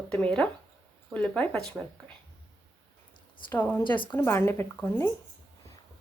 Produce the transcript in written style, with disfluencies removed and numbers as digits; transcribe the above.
కొత్తిమీర, ఉల్లిపాయ, పచ్చిమిరపకాయ. స్టవ్ ఆన్ చేసుకుని బాండి పెట్టుకోండి.